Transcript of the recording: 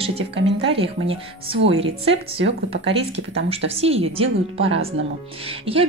Пишите в комментариях мне свой рецепт свеклы по-корейски, потому что все ее делают по-разному. Я